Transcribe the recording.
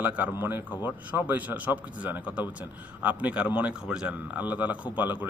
কারো মনের খবর সবাই সব কিছু জানে, কথা বলছেন। আপনি কারো মনের খবর জানেন না, আল্লাহ তাআলা খুব ভালো করে।